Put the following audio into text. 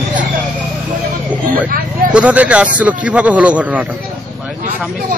কোথা থেকে আসছিল, কিভাবে হলো ঘটনাটা? বাড়িতে স্বামী।